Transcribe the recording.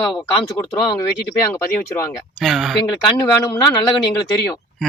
காமிச்சு கொடுத்துருவோம். அவங்க வெட்டிட்டு போய் அங்கே பதிய வச்சிருவாங்க. இப்போ எங்களுக்கு கண்ணு வேணும்னா நல்ல கண்ணு எங்களுக்கு தெரியும்.